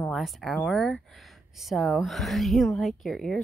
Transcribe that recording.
The last hour. So you like your ears.